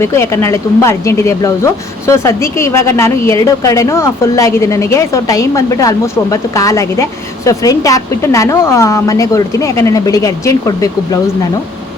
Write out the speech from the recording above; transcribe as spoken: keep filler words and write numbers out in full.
ಯಾಕಂದ್ರೆ ನಾಳೆ ತುಂಬ ಅರ್ಜೆಂಟ್ ಇದೆ ಬ್ಲೌಸು. ಸೊ ಸದ್ಯಕ್ಕೆ ಇವಾಗ ನಾನು ಎರಡು ಕಡೆನೂ ಫುಲ್ ಆಗಿದೆ ನನಗೆ. ಸೊ ಟೈಮ್ ಬಂದ್ಬಿಟ್ಟು ಆಲ್ಮೋಸ್ಟ್ ಒಂಬತ್ತು ಕಾಲಾಗಿದೆ. ಸೊ ಫ್ರಂಟ್ ಹಾಕ್ಬಿಟ್ಟು ನಾನು ಮನೆಗೆ ಹೊರಡ್ತೀನಿ, ಯಾಕಂದ್ರೆ ನಾನು ಬೆಳಿಗ್ಗೆ ಅರ್ಜೆಂಟ್ ಕೊಡಬೇಕು ಬ್ಲೌಸ್ ನಾನು.